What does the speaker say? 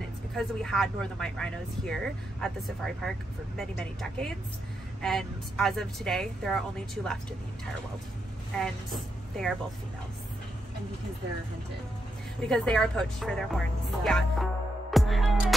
It's because we had northern white rhinos here at the safari park for many, many decades. And as of today, there are only two left in the entire world. And they are both females. And because they're hunted. Because they are poached for their horns, yeah.